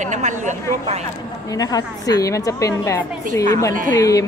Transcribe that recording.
น้ำมันเหลืองทั่วไป นี่นะคะ สีมันจะเป็นแบบสีเหมือนครีม